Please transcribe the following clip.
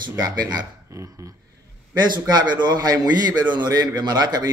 Sukaaɓe ɓen ara. Ɓee sukaaɓe ɗoo, hay mo yi'i ɓe ɗoo no reeni ɓe maraaka ɓe.